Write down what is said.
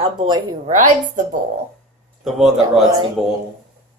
A boy who rides the bull. The one that rides the bull.